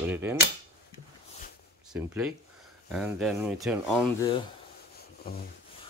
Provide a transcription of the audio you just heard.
Put it in simply, and then we turn on the